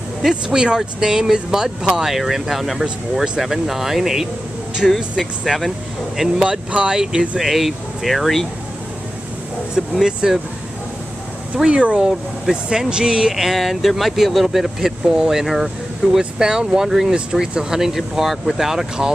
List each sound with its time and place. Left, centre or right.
0.3 s speech: centre
6.3 s speech: centre
10.0 s speech: centre
11.5 s speech: right
13.3 s speech: centre